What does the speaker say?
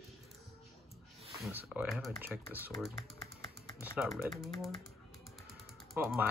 Oh, I haven't checked the sword. It's not red anymore. Well, my.